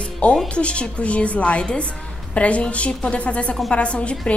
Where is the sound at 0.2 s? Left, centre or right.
Left.